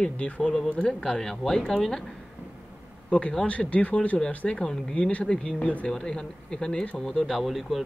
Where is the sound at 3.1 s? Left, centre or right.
Centre.